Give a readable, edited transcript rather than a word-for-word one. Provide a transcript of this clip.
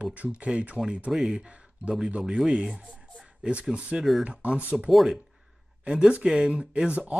2K23 WWE is considered unsupported. And this game is